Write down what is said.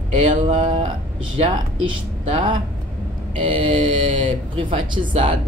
Ela já está privatizada.